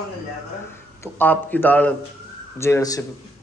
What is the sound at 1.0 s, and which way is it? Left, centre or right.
A man's voice, centre.